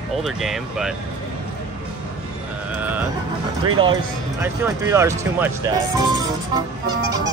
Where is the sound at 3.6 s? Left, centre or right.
Centre.